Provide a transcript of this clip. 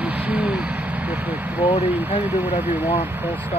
Machine with the Kubota, you can kind of do whatever you want, pull stuff.